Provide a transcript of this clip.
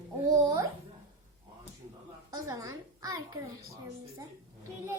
Oy. O zaman arkadaşlarımıza güle.